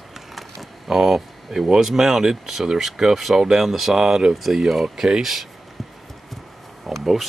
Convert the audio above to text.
It was mounted, so there's scuffs all down the side of the case on both.